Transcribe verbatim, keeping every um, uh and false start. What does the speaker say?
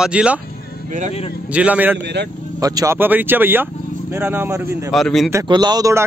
जिला मेरठ, जिला मेरठ। मेरठ। अच्छा, आपका परिचय भैया? मेरा नाम अरविंद है। अरविंद है। को लाओ थोड़ा।